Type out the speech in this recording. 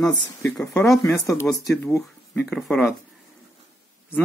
15 пикофарад вместо 22 микрофарад.